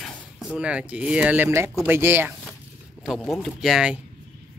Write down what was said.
Luna là chị lem lép của Bayer, thùng 40 chai.